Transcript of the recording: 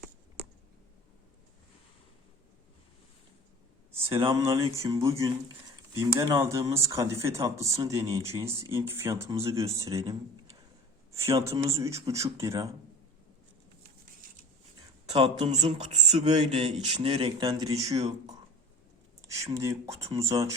Selamünaleyküm. Bugün BİM'den aldığımız kadife tatlısını deneyeceğiz. İlk fiyatımızı gösterelim. Fiyatımız 3,5 lira. Tatlımızın kutusu böyle. İçinde renklendirici yok. Şimdi kutumuzu aç.